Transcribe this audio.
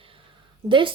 Десь.